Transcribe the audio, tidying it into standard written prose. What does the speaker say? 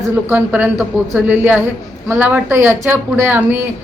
लोकांपर्यंत पोहोचवलेली आहे. मला वाटतं याच्या पुढे आम्ही.